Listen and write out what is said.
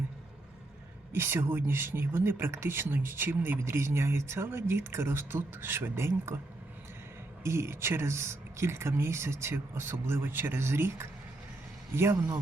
І сьогоднішній, вони практично нічим не відрізняються, але дітки ростуть швиденько. І через кілька місяців, особливо через рік, явно.